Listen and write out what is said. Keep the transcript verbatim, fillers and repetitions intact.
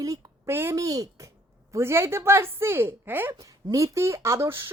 লীগ প্রেমিক, বুঝাইতে পারছি? হ্যাঁ, নীতি আদর্শ।